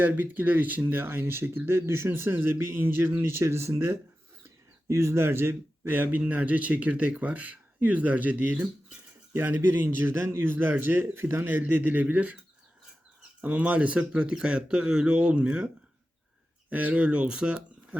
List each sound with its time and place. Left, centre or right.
0.0 s speech: right
13.4 s speech: centre